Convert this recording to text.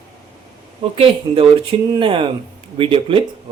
Okay, இந்த ஒரு சின்ன வீடியோ கிளிப்.